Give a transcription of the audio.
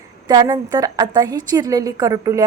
त्यानंतर आता ही चिरलेली करटुले.